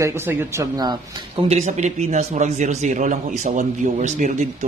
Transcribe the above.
Ko sa YouTube nga kung diri sa Pilipinas murag 00 lang kung isa 1 viewers, pero didto.